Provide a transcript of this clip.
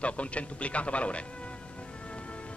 Con centuplicato valore.